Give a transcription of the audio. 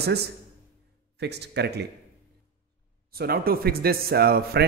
This is fixed correctly. So now to fix this front